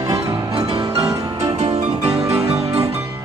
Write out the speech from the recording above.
(no speech)